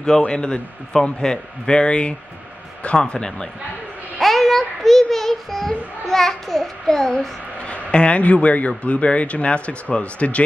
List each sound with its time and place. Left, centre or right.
0.3 s a man's voice: centre
4.2 s a child's voice: centre
7.6 s a man's voice: left